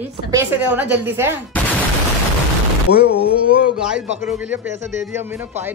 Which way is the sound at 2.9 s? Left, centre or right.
Left.